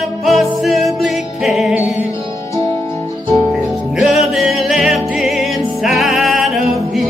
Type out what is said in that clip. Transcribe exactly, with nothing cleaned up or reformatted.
Possibly can. There's nothing left inside of here.